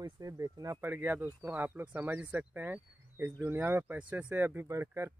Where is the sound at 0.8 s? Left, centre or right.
Right.